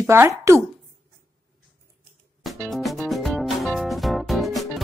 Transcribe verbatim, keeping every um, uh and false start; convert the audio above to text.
Power two.